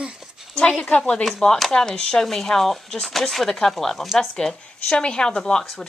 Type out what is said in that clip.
Take a couple of these blocks out and show me how, just with a couple of them. That's good. Show me how the blocks would